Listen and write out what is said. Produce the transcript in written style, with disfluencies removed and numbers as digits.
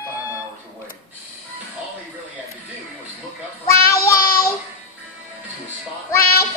5 hours away. All he really had to do was look up to a spot.